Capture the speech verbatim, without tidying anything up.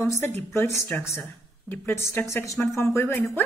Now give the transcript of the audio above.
Forms the diploid structure. Diploid structure কিছুমান form কৰিব এনেকুৱা।